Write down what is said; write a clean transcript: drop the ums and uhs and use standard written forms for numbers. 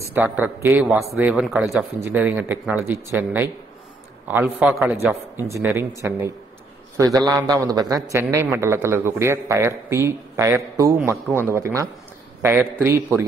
Doctor K Vasudevan College of Engineering and Technology, Chennai, Alpha College of Engineering, Chennai. So இதெல்லாம் தான் வந்து பார்த்திங்கன்னா சென்னை மண்டலத்தில் இருக்கக்கூடிய டயர் 2 மற்றும் வந்து பார்த்திங்கன்னா டயர் 3 பொறியியல்.